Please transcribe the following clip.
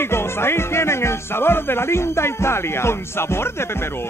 Amigos, ahí tienen el sabor de la linda Italia. Con sabor de pepperoni.